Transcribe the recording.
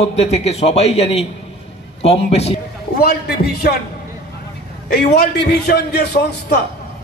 মধ্যে থেকে সবাই জানি কম বেশি। ওয়ার্ল্ড ভিশন, এই ওয়ার্ল্ড ভিশন যে সংস্থা,